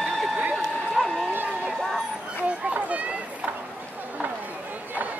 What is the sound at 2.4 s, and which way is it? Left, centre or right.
Children playing, right.